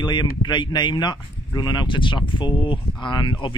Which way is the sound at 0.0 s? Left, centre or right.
Centre.